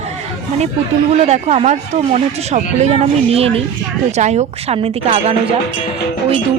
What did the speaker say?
মানে পুতুলগুলো দেখো, আমার তো মনে হচ্ছে সবগুলোই যেন আমি নিয়ে নিই। তো যাই হোক, সামনের দিকে আগানো যাক। ওই দূর।